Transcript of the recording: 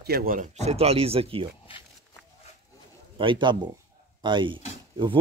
Aqui agora, centraliza aqui, ó. Aí tá bom. Aí, eu vou.